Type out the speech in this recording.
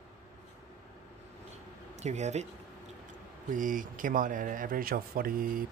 Here we have it. We came out at an average of 40.